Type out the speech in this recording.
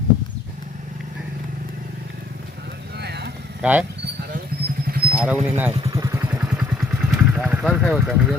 काय आरवणी नाही. काय होता म्हणजे.